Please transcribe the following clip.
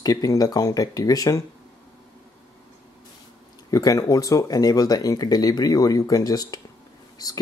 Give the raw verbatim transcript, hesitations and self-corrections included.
Skipping the count activation. You can also enable the ink delivery, or you can just skip.